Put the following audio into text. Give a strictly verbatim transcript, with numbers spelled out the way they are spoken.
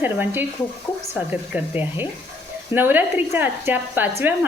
सर्वांचे खूप खूप स्वागत करते आहे. नवरात्रीच्या आजच्या पाचव्या.